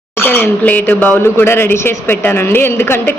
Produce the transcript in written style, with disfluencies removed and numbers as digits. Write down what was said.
అయితే నేను plate bowl కూడా రెడీ చేసి పెట్టానండి. ఎందుకంటే.